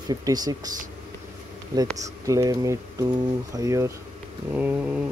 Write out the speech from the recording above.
56. Let's claim it to higher.